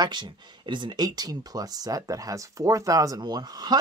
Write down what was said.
It is an 18 plus set that has 4,100.